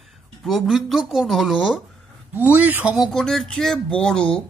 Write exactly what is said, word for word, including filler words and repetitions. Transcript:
প্রবৃদ্ধ কোণ হলো দুই সমকোণের চেয়ে বড়।